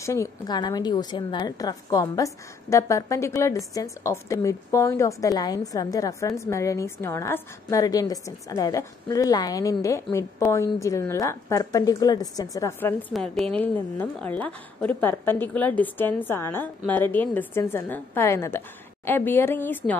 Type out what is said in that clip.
കാണാൻ വേണ്ടി യൂസ് ചെയ്യുന്നതാണ് trough compass. The perpendicular distance of the mid point of the line from the reference meridian is known as meridian distance. അതായത് നമ്മളൊരു ലൈനിന്റെ mid പോയിന്റിൽ നിന്നുള്ള perpendicular distance, reference മെറിഡിയനിൽ നിന്നും ഉള്ള ഒരു പെർപെൻഡിക്കുലർ ഡിസ്റ്റൻസ് ആണ് മെറിഡിയൻ ഡിസ്റ്റൻസ് എന്ന് പറയുന്നത്. A bearing is known.